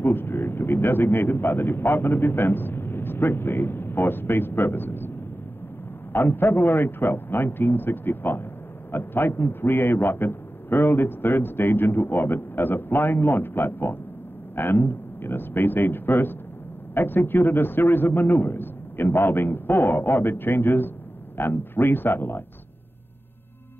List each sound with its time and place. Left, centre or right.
0.0 s speech: left
6.1 s speech: left